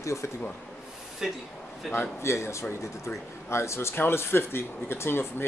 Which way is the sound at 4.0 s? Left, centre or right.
Left.